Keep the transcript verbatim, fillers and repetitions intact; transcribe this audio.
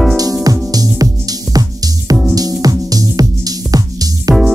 (no speech)